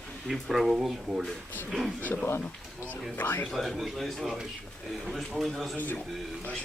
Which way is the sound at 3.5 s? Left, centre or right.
Centre.